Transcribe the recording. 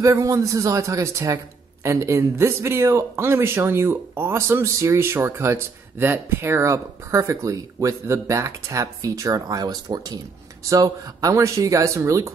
Everyone, this is iTalkers Tech, and in this video, I'm going to be showing you awesome Siri shortcuts that pair up perfectly with the back tap feature on iOS 14. So I want to show you guys some really cool